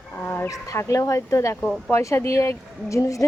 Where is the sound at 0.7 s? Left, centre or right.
Left.